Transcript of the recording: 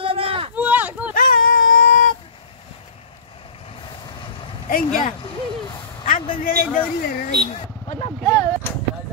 ওর নাম কি?